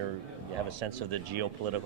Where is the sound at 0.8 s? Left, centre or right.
Right.